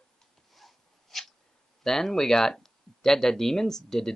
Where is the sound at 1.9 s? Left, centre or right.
Centre.